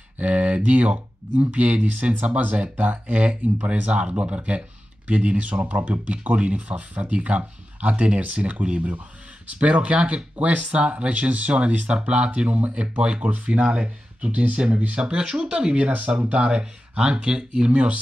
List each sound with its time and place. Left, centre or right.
0.2 s speech: right